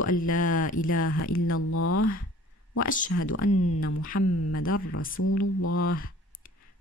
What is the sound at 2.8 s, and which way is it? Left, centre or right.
Speech, left.